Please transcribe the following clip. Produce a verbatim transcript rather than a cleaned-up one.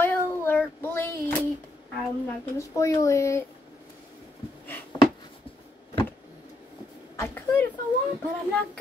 Spoiler bleep. I'm not gonna spoil it. I could if I want, but I'm not.